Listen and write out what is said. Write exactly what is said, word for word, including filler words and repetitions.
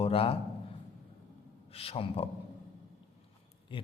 করা সম্ভব।